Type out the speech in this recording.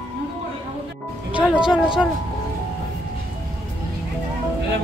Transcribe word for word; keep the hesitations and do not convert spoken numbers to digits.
চলো চলো চলো।